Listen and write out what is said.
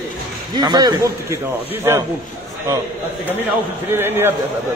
دي زي البولت كده، دي زي البولت. بس جميلة قوي في الفيليه لأن هي.